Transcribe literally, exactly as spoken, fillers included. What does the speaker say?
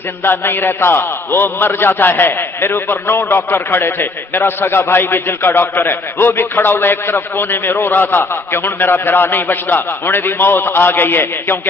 जिंदा नहीं रहता, वो मर जाता है। मेरे ऊपर नौ डॉक्टर खड़े थे, मेरा सगा भाई भी दिल का डॉक्टर है, वो भी खड़ा हुआ एक तरफ कोने में रो रहा था कि हुण मेरा भरा नहीं बचदा, हुण दी मौत आ गई है, क्योंकि।